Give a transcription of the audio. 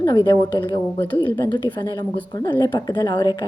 ನಾವು ಇದೇ ಹೋಟೆಲ್ಗೆ ಹೋಗೋದು. ಇಲ್ಲಿ ಬಂದು ಟಿಫನ್ ಎಲ್ಲ ಮುಗಿಸ್ಕೊಂಡು ಅಲ್ಲೇ ಪಕ್ಕದಲ್ಲಿ ಅವರೆಕಾಯಿ.